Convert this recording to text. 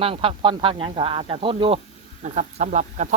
นั่งพักผ่อนพักหยังก็อาจจะทนอยู่นะครับสำหรับกระท่อม